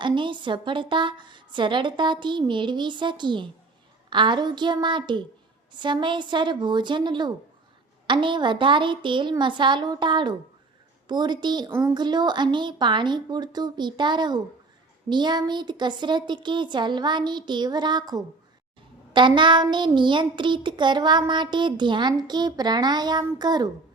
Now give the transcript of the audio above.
અને સફળતા સરળતાથી મેળવી શકીએ. આરોગ્ય માટે સમયસર ભોજન લો અને વધારે તેલ મસાલો ટાળો. પૂરતી ઊંઘ લો અને પાણી પૂરતું પીતા રહો. નિયમિત કસરત કે ચાલવાની ટેવ રાખો. તણાવને નિયંત્રિત કરવા માટે ધ્યાન કે પ્રાણાયામ કરો.